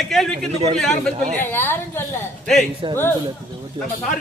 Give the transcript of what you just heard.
கேள்விக்கு இந்த ஊர்ல யாரும் பதில் சொல்லலையா? யாரும் சொல்ல. டேய், நம்ம சார்.